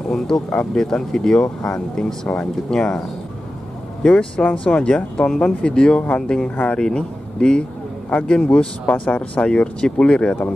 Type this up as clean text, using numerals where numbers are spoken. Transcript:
untuk updatean video hunting selanjutnya. Ya wes, langsung aja tonton video hunting hari ini di agen bus Pasar Sayur Cipulir ya teman.